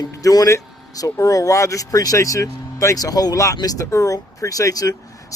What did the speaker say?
Doing it. So Earl Rogers, appreciate you. Thanks a whole lot, Mr. Earl. Appreciate you.